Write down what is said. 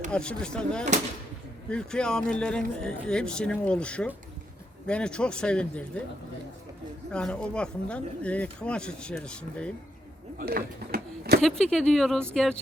Açılışta da mülki amirlerin hepsinin oluşu beni çok sevindirdi. Yani o bakımdan kıvanç içerisindeyim. Tebrik ediyoruz gerçekten.